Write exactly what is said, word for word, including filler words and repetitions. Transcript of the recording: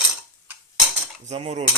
Заморожу.